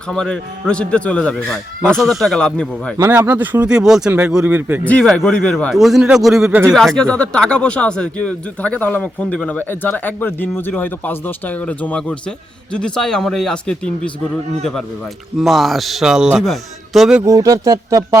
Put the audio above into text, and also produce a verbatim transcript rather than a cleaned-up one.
খামারের রসিদ দিয়ে চলে যাবে ভাই। পাঁচ হাজার টাকা লাভ নিবো ভাই। মানে আপনার তো শুরুতেই বলছেন ভাই গরিবের প্যাকেজ। জি ভাই, গরিবের ভাই। ওই জন্য এটা গরিবের প্যাকেজ। জি ভাই, আজকে যাদের টাকা পয়সা আছে কি যদি থাকে তাহলে আমাকে ফোন দিবে না ভাই। এ যারা একবার দিন মজুরি হয়তো পাঁচ দশ টাকা করে জমা করছে, যদি চাই আমার এই আজকে তিন পিস গরু নিতে পারবে ভাই। মাশাআল্লাহ। জি ভাই। তবে গরুটার চারটা পা।